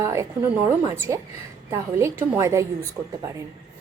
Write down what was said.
এখনও নরম আছে তাহলে একটু ময়দা ইউজ করতে পারেন।